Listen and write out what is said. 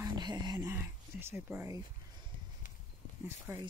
Around here now, they're so brave. It's crazy.